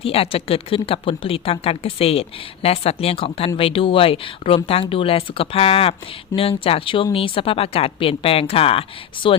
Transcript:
ที่อาจจะเกิดขึ้นกับผลผลิตทางการเกษตร และสัตว์เลี้ยงของท่านไว้ด้วย รวมทั้งดูแลสุขภาพ เนื่องจากช่วงนี้สภาพอากาศเปลี่ยนแปลงค่ะส่วน